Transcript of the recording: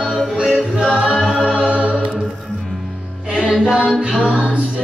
With love, and I'm constantly.